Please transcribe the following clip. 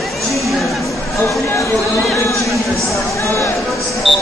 Jr. Open for Logan Jr., South Dakota.